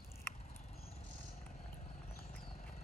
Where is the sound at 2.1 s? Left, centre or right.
Left.